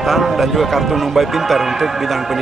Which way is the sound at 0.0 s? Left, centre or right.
Centre.